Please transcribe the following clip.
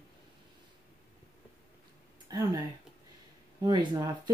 I don't know. One reason I